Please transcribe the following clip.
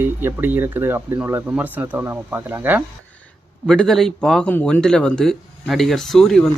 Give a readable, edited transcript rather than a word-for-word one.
எப்படி இருக்குது அப்படின்னு உள்ள விமர்சனத்தை வந்து நம்ம பார்க்கலாங்க. விடுதலை பாகம் 1 வந்து நடிகர் சூரி வந்து